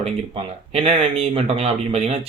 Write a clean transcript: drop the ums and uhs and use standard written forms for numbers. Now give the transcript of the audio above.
தொடங்கியிருப்பாங்க. என்னென்ன நீதிமன்றங்கள் அப்படின்னு பார்த்தீங்கன்னா,